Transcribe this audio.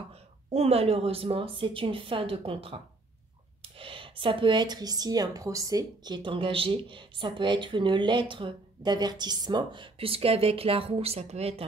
Ou malheureusement, c'est une fin de contrat. Ça peut être ici un procès qui est engagé, ça peut être une lettre d'avertissement, puisqu'avec la roue, ça peut être